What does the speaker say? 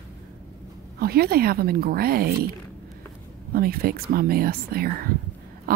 Oh, here they have them in gray. Let me fix my mess there.